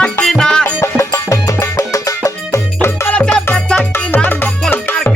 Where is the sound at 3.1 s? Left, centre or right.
Left.